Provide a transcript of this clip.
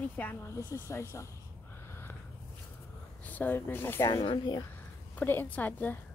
Found one. This is so soft. So many. I found one here. Put it inside the.